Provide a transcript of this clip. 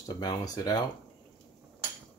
To balance it out.